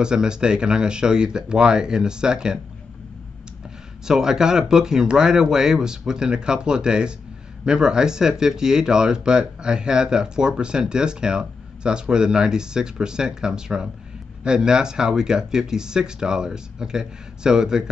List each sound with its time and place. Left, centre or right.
0.0 s speech: centre
4.0 s speech: centre